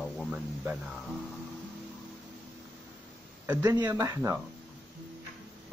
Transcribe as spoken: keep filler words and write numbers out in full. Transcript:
ومن بنى. الدنيا محنة.